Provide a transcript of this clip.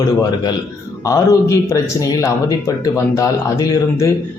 விடுபடுவார்கள். ஆரோக்கிய பிரச்சனையில் அவதிப்பட்டு வந்தால் அதிலிருந்து